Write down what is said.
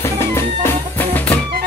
(no speech)